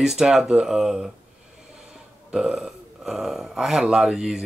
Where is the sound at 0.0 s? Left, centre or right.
Centre.